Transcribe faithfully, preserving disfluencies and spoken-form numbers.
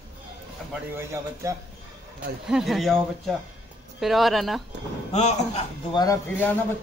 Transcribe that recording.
बड़ी हो जा बच्चा, फिर आओ बच्चा, फिर और आना। हाँ दोबारा फिर आना बच्चा।